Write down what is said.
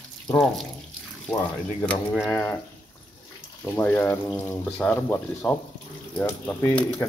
Gerong. Wah, ini gerongnya lumayan besar buat isop ya, tapi ikan.